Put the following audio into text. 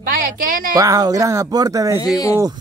Vaya, ¿qué? Wow, gran aporte, Bessy. Uf.